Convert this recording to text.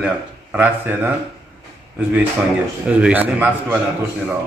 Rossiyadan O'zbekistonga. O'zbekistonga. Ya'ni Moskvadan точный roq.